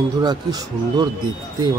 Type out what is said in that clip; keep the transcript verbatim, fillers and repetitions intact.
বন্ধুরা কি সুন্দর দেখতে।